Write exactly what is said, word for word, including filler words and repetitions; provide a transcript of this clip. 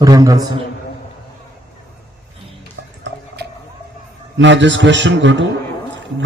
Wrong answer. Now this question go to.